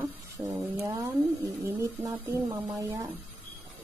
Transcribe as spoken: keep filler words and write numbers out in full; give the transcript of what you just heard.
So, yan. Iinit natin mamaya.